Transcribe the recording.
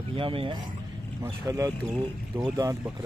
में है माशाल्लाह, दो दो दांत बकरा।